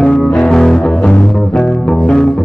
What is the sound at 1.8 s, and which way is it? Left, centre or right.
Music, centre.